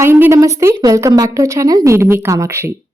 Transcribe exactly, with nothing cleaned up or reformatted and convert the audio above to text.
అండి, నమస్తే. Welcome back to channel. నేను మీ కామాక్షి.